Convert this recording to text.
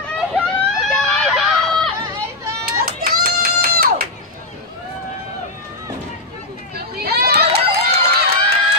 Let's go!